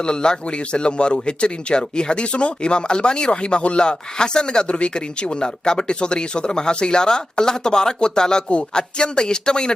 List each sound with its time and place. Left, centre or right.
0.0 s speech: left
4.7 s speech: left